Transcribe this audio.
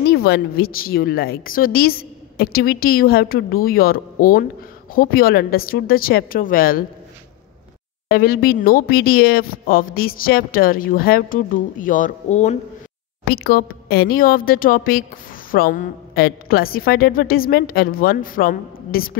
Any one which you like. So this activity you have to do your own. Hope you all understood the chapter well. There will be no PDF of this chapter. You have to do your own. Pick up any of the topic from a classified advertisement and one from display.